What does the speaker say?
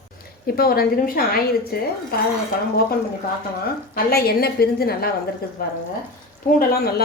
இப்போ ஒரு 5 நிமிஷம் ஆயிடுச்சு பாருங்கள். குழம்பு ஓப்பன் பண்ணி பார்க்கலாம். நல்லா எண்ணெய் பிரிஞ்சு நல்லா வந்திருக்குது பாருங்கள். பூண்டெல்லாம் நல்லா.